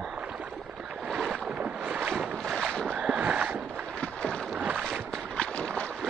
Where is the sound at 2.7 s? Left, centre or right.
Centre.